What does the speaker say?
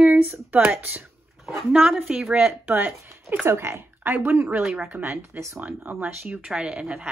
But not a favorite, but it's okay. I wouldn't really recommend this one unless you've tried it and have had